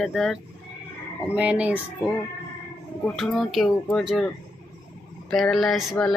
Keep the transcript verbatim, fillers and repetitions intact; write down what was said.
दर्द। और मैंने इसको घुटनों के ऊपर जो पैरालाइज वाला।